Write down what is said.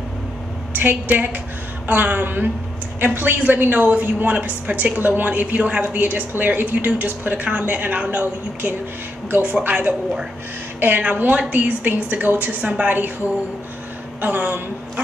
Tape deck. And please let me know if you want a particular one. If you don't have a VHS player, if you do, just put a comment and I'll know you can go for either or. And I want these things to go to somebody who